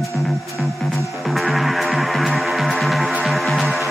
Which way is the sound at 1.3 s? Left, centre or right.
Centre.